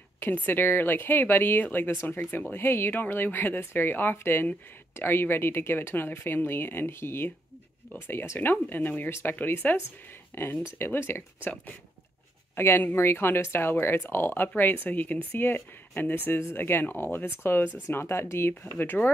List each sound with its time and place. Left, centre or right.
0.2 s speech: left
12.5 s speech: left